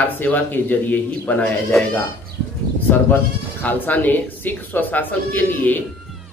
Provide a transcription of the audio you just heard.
सेवा के जरिए ही बनाया जाएगा। सरबत खालसा ने सिख स्वशासन के लिए।